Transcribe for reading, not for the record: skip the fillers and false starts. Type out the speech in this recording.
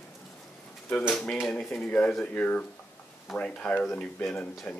Does it mean anything to you guys that you're ranked higher than you've been in 10